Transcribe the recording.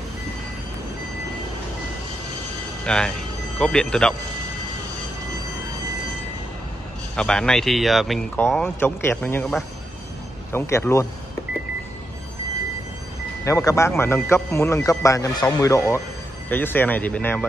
Đây, cốp điện tự động. Ở bản này thì mình có chống kẹt nữa nha các bác. Chống kẹt luôn. Nếu mà các bác mà nâng cấp, muốn nâng cấp 360 độ cho chiếc xe này thì bên em vẫn.